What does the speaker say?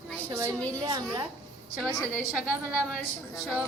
সবাই মিলে আমরা সবার সাথে সকালবেলা আমার সব।